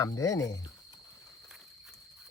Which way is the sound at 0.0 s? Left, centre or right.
Centre.